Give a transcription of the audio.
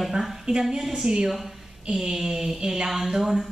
Y también recibió el abandono.